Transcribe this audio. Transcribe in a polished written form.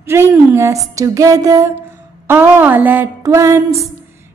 Ring us together all at once.